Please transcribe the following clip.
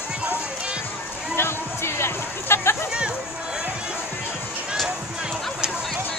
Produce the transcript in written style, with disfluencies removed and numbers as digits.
Don't do that.